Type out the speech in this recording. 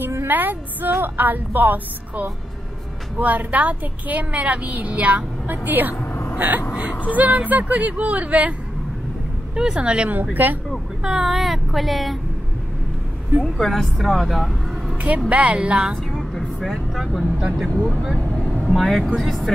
In mezzo al bosco. Guardate che meraviglia. Oddio, ci sono un sacco di curve. Dove sono le mucche? Qui. Ah, eccole. Comunque è una strada che bella, bellissima, perfetta, con tante curve, ma è così stretta.